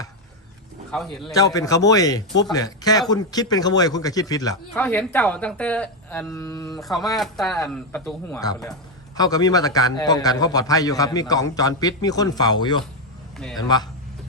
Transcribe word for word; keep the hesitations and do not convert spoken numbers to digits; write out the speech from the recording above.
เขาเห็นแล้ว เจ้าเป็นขโมยปุ๊บเนี่ยแค่คุณคิดเป็นขโมยคุณก็คิดผิดละ เขาเห็นเจ้าตั้งแต่อันเขามาตาอันประตูหัว ครับ ไปแล้ว เฮาก็มีมาตรการป้องกันความปลอดภัยอยู่ครับ มีกล้องวงจรปิดมีคนเฝ้าอยู่ แม่ เห็นปะ